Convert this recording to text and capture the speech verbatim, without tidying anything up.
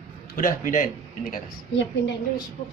Udah, pindahin ini ke atas. Iya, pindahin dulu si Pupu.